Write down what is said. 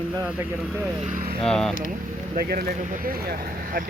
దగ్గర ఉంటే దగ్గర లేకపోతే.